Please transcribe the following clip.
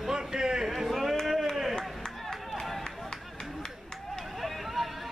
Jorge, eso es.